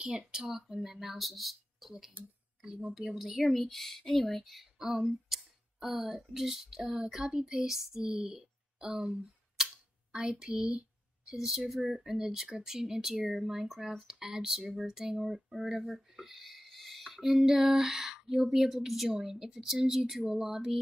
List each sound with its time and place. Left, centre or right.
0.3 s speech: centre
3.5 s speech: centre
7.7 s speech: centre; by 9.2 s right
9.6 s a sound: centre
10.1 s a woman's voice: right
11.3 s speech: centre